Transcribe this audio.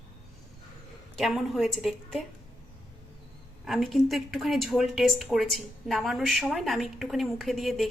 কেমন হয়েছে দেখতে? আমি কিন্তু একটুখানি ঝোল টেস্ট করেছি নামানোর সময় না, আমি একটুখানি মুখে দিয়ে।